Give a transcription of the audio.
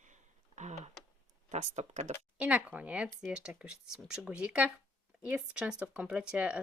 Ta stopka do... I na koniec, jeszcze jak już jesteśmy przy guzikach, jest często w komplecie